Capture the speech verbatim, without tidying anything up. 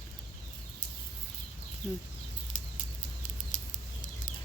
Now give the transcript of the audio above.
อืม